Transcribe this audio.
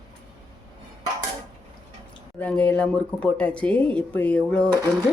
அதாங்க எல்லா முறுக்கும் போட்டாச்சு. இப்போ எவ்வளோ வந்து.